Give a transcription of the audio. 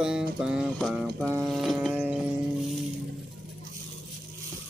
Tang, tang, tang, tang.